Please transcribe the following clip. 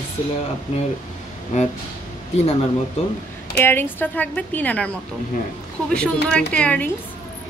ছিল আপনার 3 আনার মতো। ইয়াররিংসটা থাকবে 3 আনার মতো। হ্যাঁ, খুবই সুন্দর একটা ইয়াররিংস।